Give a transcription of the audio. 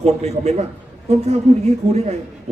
คนเคยคอมเมนต์ว่าต้นข้าวพูดอย่างนี้ครูได้ไง